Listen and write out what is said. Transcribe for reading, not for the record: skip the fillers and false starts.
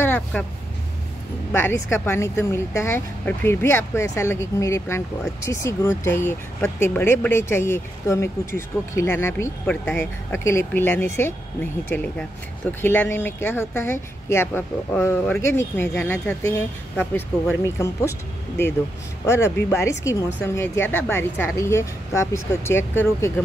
अगर आपका बारिश का पानी तो मिलता है और फिर भी आपको ऐसा लगे कि मेरे प्लांट को अच्छी सी ग्रोथ चाहिए, पत्ते बड़े बड़े चाहिए, तो हमें कुछ इसको खिलाना भी पड़ता है, अकेले पिलाने से नहीं चलेगा। तो खिलाने में क्या होता है कि आप ऑर्गेनिक में जाना चाहते हैं तो आप इसको वर्मी कंपोस्ट दे दो। और अभी बारिश की मौसम है, ज़्यादा बारिश आ रही है, तो आप इसको चेक करो कि।